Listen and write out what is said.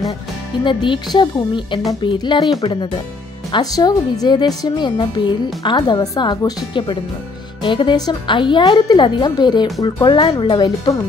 ഇന്ന് ദീക്ഷാഭൂമി എന്ന പേരിൽ അറിയപ്പെടുന്നത്. അശോക് വിജയദശമി എന്ന പേരിൽ ആ ദിവസം ആഘോഷിക്കപ്പെടുന്നു. ഏകദേശം 5000-ലധികം പേരെ ഉൾക്കൊള്ളാനുള്ള വലിപ്പമുണ്ട്.